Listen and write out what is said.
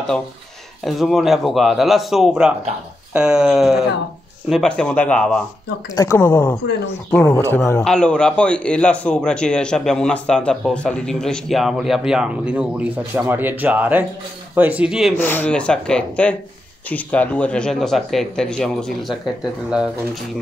Zumone avvocato. Là sopra noi partiamo da Cava. Okay. E come va? Pure noi. Pure noi partiamo da Cava. Allora, poi là sopra abbiamo una stanza apposta, li rinfreschiamo, li apriamo di nuovo, li facciamo arieggiare. Poi si riempiono le sacchette, circa 200-300 sacchette, diciamo così, le sacchette della concima.